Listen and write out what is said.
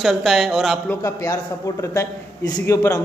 चलता है और आप लोग का प्यार सपोर्ट रहता है, इसी के ऊपर हम।